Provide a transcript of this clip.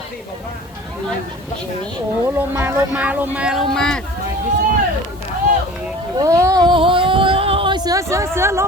โอ้โหลมมาลมมาลมมาลมมา โอ้โหเสือเสือเสือลม